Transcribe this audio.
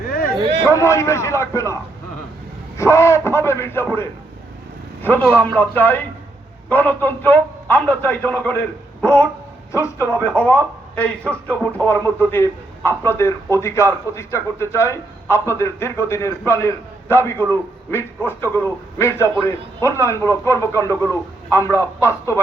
সময় বেশি লাগবে না, সব হবে মির্জাপুরে। শুধু আমরা চাই গণতন্ত্র, আমরা চাই জনগণের ভোট সুষ্ঠুভাবে হওয়া। এই সুষ্ঠু ভোট হওয়ার মধ্য দিয়ে আপনাদের অধিকার প্রতিষ্ঠা করতে চাই। আপনাদের দীর্ঘদিনের প্রাণের দাবিগুলো, কষ্টগুলো, মির্জাপুরের উন্নয়নমূলক কর্মকাণ্ডগুলো আমরা বাস্তবায়ন।